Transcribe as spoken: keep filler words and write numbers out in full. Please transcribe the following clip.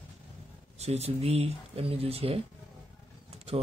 So it will be, let me do it here. So